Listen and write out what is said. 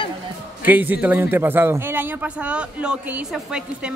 ¿Qué hiciste el año antepasado? El año pasado lo que hice fue que usted